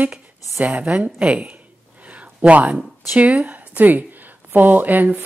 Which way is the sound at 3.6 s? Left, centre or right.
Right.